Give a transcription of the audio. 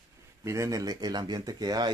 Miren el ambiente que hay.